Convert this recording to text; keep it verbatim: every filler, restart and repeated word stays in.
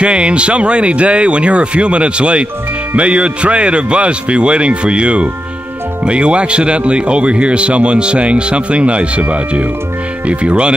Change some rainy day when you're a few minutes late, may your train or bus be waiting for you. May you accidentally overhear someone saying something nice about you. If you run